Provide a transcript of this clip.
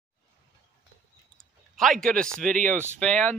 Hi, Goodest Videos fans.